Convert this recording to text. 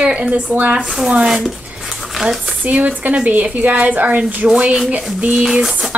In this last one, let's see what's gonna be. If you guys are enjoying these